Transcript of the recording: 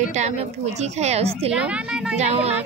ଏଇଟା ଆମେ ଭୋଜି ଖାଇ ଆସିଥିଲୁ ଯାଉଁ।